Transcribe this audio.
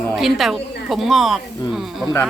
กินแต่ผมงอก ผมดำ